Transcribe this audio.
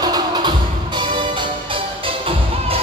(no speech)